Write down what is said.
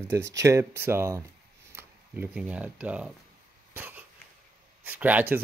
There's chips, looking at scratches.